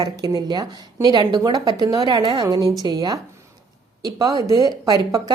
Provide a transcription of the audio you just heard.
അരയ്ക്കുന്നില്ല. ഇനി രണ്ടും കൂടെ പറ്റുന്നവരാണ് അങ്ങനെയും ചെയ്യുക. ഇപ്പോൾ ഇത് പരിപ്പൊക്കെ